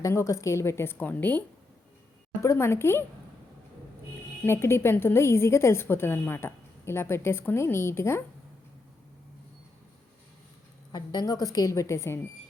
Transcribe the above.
అడ్డంగా ఒక స్కేల్ పెట్టేసుకోండి. అప్పుడు మనకి నెక్ డీప్ ఎంత ఉందో ఈజీగా తెలిసిపోతుంది అనమాట. ఇలా పెట్టేసుకుని నీట్గా అడ్డంగా ఒక స్కేల్ పెట్టేసేయండి.